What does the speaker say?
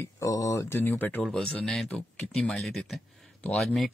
जो new petrol version है तो कितनी माइलेज देते हैं। तो आज मैं एक